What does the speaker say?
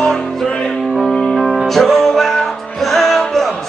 43, drove out to Pine Bluff.